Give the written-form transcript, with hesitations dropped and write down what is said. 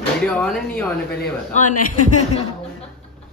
Video on है नहीं on है, पहले ये बताओ। ऑन है।